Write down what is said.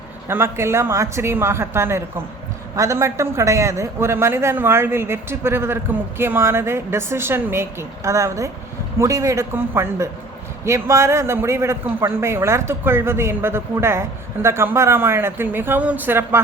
நமக்கெல்லாம் ஆச்சரியமாகத்தான் இருக்கும். அது மட்டும் கிடையாது, ஒரு மனிதன் வாழ்வில் வெற்றி பெறுவதற்கு முக்கியமானது டெசிஷன் மேக்கிங், அதாவது முடிவெடுக்கும் பண்பு. எவ்வாறு அந்த முடிவெடுக்கும் பண்பை வளர்த்து கொள்வது என்பது கூட அந்த கம்பராமாயணத்தில் மிகவும் சிறப்பாக.